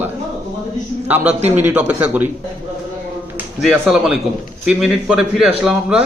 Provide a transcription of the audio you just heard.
আমরা 3 মিনিট অপেক্ষা করি। জি, আসসালামু আলাইকুম। 3 মিনিট পরে ফিরে আসলাম আমরা।